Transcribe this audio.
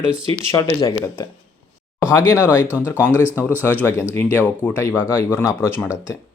Seat shortage ಆಗಿರುತ್ತೆ. ಹಾಗೇನಾದ್ರು ಆಯಿತು ಅಂದರೆ ಕಾಂಗ್ರೆಸ್ನವರು ಸಹಜವಾಗಿ, ಅಂದರೆ ಇಂಡಿಯಾ ಒಕ್ಕೂಟ ಇವಾಗ ಇವ್ರನ್ನ ಅಪ್ರೋಚ್ ಮಾಡುತ್ತೆ.